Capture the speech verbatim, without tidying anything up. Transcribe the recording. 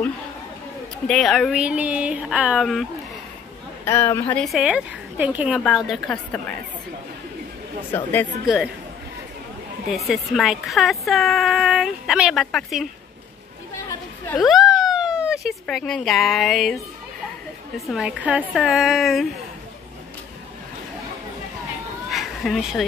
They are really, um, um, how do you say it? Thinking about their customers. So that's good. This is my cousin. Laat me je badpak zien. Ooh, she's pregnant, guys. This is my cousin. Let me show you.